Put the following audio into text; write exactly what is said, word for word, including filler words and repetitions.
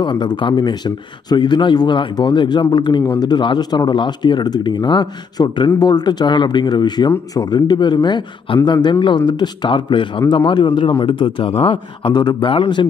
அந்த ஒரு combination. So இதுனா இவங்க தான். இப்போ வந்து எக்ஸாம்பிளுக்கு நீங்கள் வந்துட்டு ராஜஸ்தானோட லாஸ்ட் இயர் எடுத்துக்கிட்டிங்கன்னா, so Trent bolt Chahal அப்படிங்கிற விஷயம். ஸோ ரெண்டு பேருமே அந்தந்த எண்டில் வந்துட்டு ஸ்டார் பிளேயர்ஸ். அந்த மாதிரி வந்துட்டு நம்ம எடுத்து வச்சாதான் அந்த ஒரு பேலன்ஸ்.